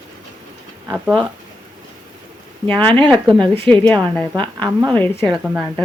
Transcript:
അപ്പോൾ ഞാൻ ഇളക്കുന്നത് ശരിയാവാണ്ടായപ്പോൾ അമ്മ മേടിച്ച് ഇളക്കുന്നതാണ് കേട്ടോ.